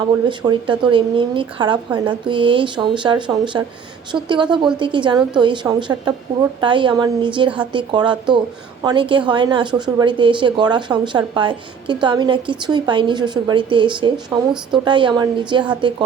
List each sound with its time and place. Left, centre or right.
0.1 s a woman's voice: centre